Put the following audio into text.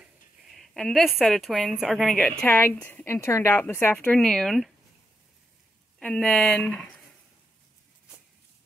And this set of twins are going to get tagged and turned out this afternoon. And then